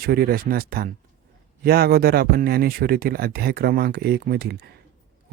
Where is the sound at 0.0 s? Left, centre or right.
Right.